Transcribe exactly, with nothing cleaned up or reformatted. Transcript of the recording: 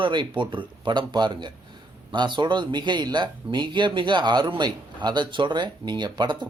சூரரை போற்று படம் பாருங்கள். நான் சொல்கிறது மிக இல்லை, மிக மிக அருமை. அதை சொல்கிறேன், நீங்கள் படத்தை.